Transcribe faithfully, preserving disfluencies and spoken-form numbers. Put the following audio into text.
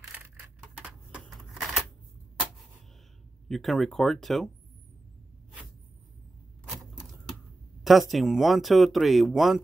You can record too. Testing one, two, three, one.